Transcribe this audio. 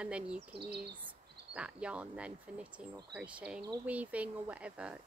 And then you can use that yarn then for knitting or crocheting or weaving or whatever.